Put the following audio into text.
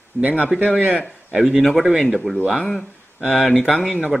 දැන් අපිට ඔය ඇවිදිනකොට වෙන්න පුළුවන්, නිකන් ඉන්නකොට.